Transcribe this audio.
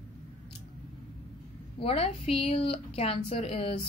What I feel, Cancer, is